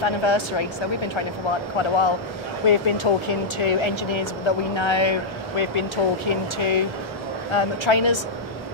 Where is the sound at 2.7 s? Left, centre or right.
Left.